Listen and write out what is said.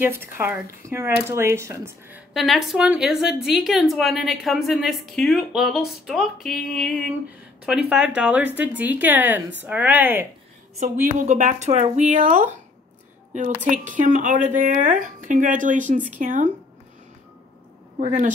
Gift card. Congratulations. The next one is a Deacons one, and it comes in this cute little stocking. $25 to Deacons. All right. So we will go back to our wheel. We will take Kim out of there. Congratulations, Kim. We're going to